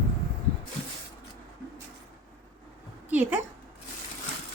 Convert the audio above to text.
কি এতে?